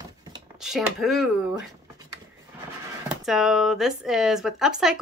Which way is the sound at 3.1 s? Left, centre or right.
Centre.